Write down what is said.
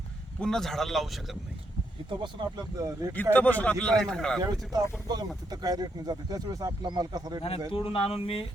पुन्हा झाडाला लावू शकत नाही. इथं बसून आपल्याला रेट इथं बसून आपल्याला rate कळणार. ज्यावेळेस तिथं आपण बघ ना, तिथं काय रेट नाही जाते, त्याच वेळेस आपला माल कसा रेट नाही, तोडून आणून मी.